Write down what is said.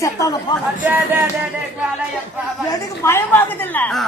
செத்தாங்க போங்க. எனக்கு பயமாகுது இல்ல.